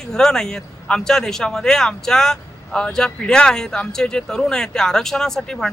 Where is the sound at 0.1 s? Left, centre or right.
Centre.